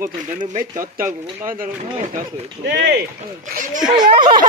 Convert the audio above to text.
Thaum ntawd nws meb cov caw kuv noj ntawd meb cov.